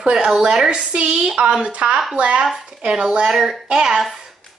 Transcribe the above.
Put a letter C on the top left and a letter F.